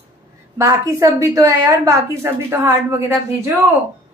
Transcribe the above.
बाकी सब भी तो है यार, बाकी सब भी तो हार्ट वगैरह भेजो।